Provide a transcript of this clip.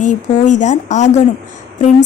நீ போய் தான் ஆகணும். பிரின்ஸ்.